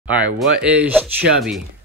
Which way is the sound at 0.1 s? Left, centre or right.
Centre.